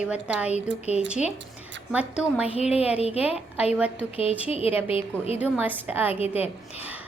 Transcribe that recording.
55 KG ಮತ್ತು ಮಹಿಳೆಯರಿಗೆ 50 KG ಇರಬೇಕು. ಇದು ಮಸ್ಟ್ ಆಗಿದೆ.